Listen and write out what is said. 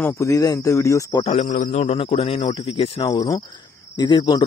நம்ம புதிதாக எந்த வீடியோஸ் போட்டாலும் உங்களுக்கு வந்து உடனுக்குடனே நோட்டிஃபிகேஷனாக வரும். இதே போன்ற.